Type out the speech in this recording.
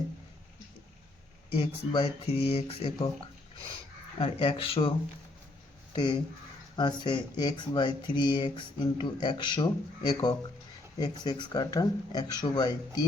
X by three x একক, আর 100-তে আছে x by three x into 100 একক। এক্স এক্স কাটা, 100 বাই 3।